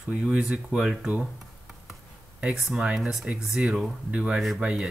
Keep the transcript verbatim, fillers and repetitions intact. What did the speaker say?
So u is equal to x minus x zero divided by h.